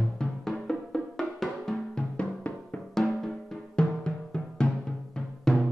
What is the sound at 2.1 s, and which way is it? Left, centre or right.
Music, left.